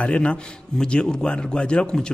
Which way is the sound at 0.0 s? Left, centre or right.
Left.